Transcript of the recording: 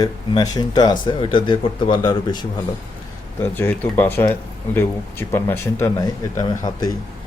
মেশিনটা আছে ওইটা দিয়ে করতে পারলে আরও বেশি ভালো। তো যেহেতু বাসায় লেবু চিপার মেশিনটা নাই, এটা আমি হাতেই।